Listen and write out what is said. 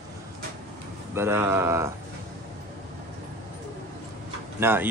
But, no,